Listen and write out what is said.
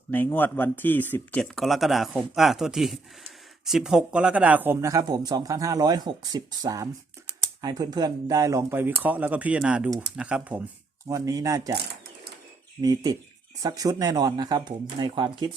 ในงวดวันที่ 17 กรกฎาคมโทษที 16 กรกฎาคมนะครับผม 2563 ให้เพื่อนๆได้ลองไปวิเคราะห์แล้วก็พิจารณาดูนะครับผมงวดนี้น่าจะ มีติดสักชุดแน่นอนนะครับผมในความคิด